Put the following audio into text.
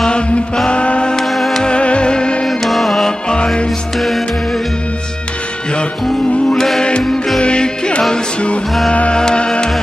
Päevapaistes ja kuulen kõikjal su häält.